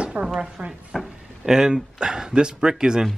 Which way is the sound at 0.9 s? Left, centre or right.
Centre.